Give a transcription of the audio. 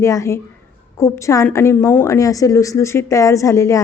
आहे. खूप छान आणि मऊ आणि असे लुसलुशीत तयार झालेले आहे.